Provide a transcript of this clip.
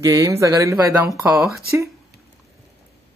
Games. Agora ele vai dar um corte.